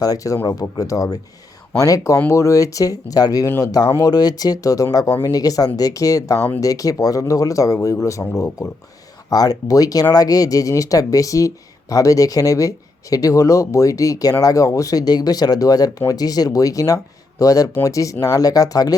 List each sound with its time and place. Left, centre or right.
0.0 s speech: left
9.3 s speech: left